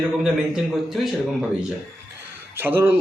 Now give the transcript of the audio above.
যেরকম যা মেনটেন করতে হয় সেরকমভাবেই যায়। সাধারণ।